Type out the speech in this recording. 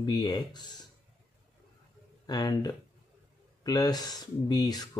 Bx and plus b square.